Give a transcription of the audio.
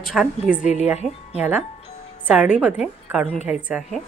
छान भिजलेली आहे, याला चाळणीमध्ये काढून घ्यायचं आहे.